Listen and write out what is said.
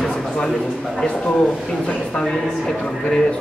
Sexuales. ¿Esto piensa que está bien, que transgrede?